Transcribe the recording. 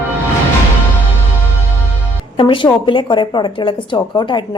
നമ്മുടെ ഷോപ്പിലെ കുറേ പ്രോഡക്റ്റുകളൊക്കെ stock out ആയിട്ടുണ്ട്.